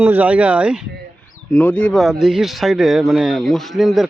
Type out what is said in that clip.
কোনো জায়গায় নদী বা দিঘির সাইডে মানে মুসলিমদের।